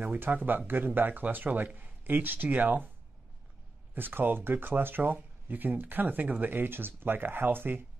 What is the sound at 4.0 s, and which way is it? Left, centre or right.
Speech, right.